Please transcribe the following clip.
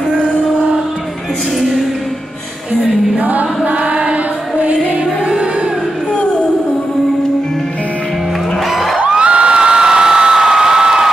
Grew up with you, and you're not my waiting room.